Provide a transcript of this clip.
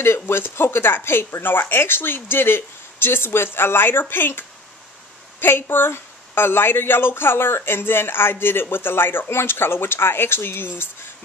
It with polka dot paper. No, I actually did it just with a lighter pink paper, a lighter yellow color, and then I did it with a lighter orange color, which I actually used.